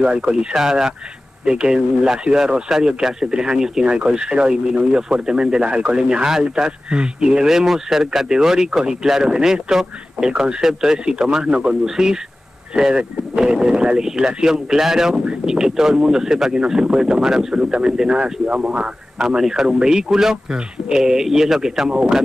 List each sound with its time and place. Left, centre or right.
0.0 s speech: centre
19.1 s speech: centre